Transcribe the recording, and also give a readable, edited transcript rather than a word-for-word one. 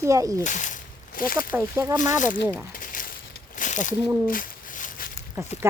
เคลียร์อีก เคลียร์กลับไปเคลียร์กลับมาแบบนี้ล่ะ ก็สิมุ่น ก็สิก